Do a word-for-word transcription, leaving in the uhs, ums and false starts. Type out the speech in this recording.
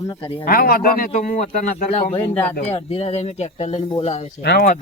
હા, વાંધો નહીં, તો હું અત્યારે અત્યારે કોમ પેલા ભાઈ રાતે પૂરું કરી દઉં. અડધી રાતે અમે ટ્રેક્ટર લઈને બોલાવે છે. હા, વાંધો.